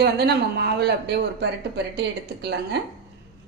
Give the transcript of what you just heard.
இது வந்து நம்ம மாவில் அப்படியே ஒரு பரட்டு பரட்டி எடுத்துக்கலாங்க.